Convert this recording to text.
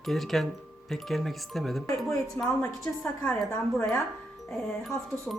Gelirken pek gelmek istemedim. Bu eğitimi almak için Sakarya'dan buraya hafta sonu.